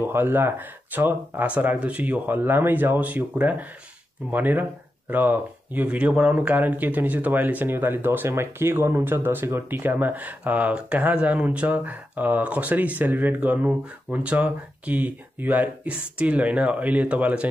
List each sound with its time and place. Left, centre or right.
0.0 s speech: right